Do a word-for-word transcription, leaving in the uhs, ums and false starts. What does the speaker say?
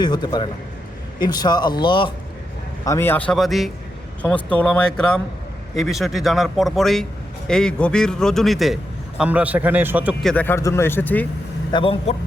হতে পারে না। ইনশা আল্লাহ আমি আশাবাদী, সমস্ত ওলামা একরাম এই বিষয়টি জানার পরপরেই এই গভীর রজনীতে আমরা সেখানে সচক্ষে দেখার জন্য এসেছি এবং।